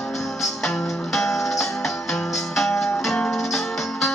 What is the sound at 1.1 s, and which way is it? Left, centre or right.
Music, centre.